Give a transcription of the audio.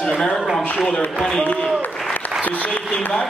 In America, I'm sure there are plenty here to see Kimbo.